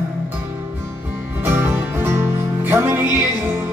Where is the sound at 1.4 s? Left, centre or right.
Right.